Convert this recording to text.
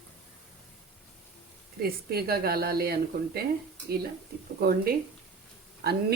క్రిస్పీగా కాలాలి అనుకుంటే ఇలా తిప్పుకోండి. అన్నీ.